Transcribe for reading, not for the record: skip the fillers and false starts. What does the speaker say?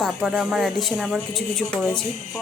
তারপরে আমার অ্যাডিশন আবার কিছু কিছু করেছি।